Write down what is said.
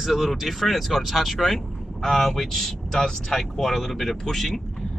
It's a little different. It's got a touchscreen, which does take quite a little bit of pushing.